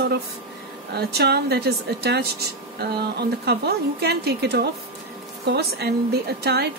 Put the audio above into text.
Sort of charm that is attached on the cover. You can take it off, of course, and they are tied.